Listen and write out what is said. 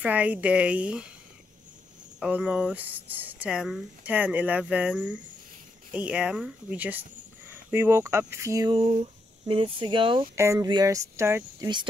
Friday, almost 10, 11 a.m. We woke up few minutes ago and we started.